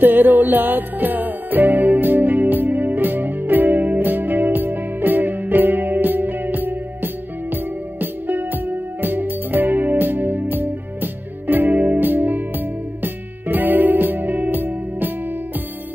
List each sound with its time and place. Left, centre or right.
0.0 s music: right